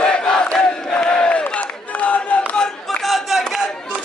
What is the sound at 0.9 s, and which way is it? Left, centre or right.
Battle cry, left.